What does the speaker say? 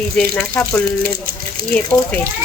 যে না সাফল্যের ইয়ে পৌঁছাইছি।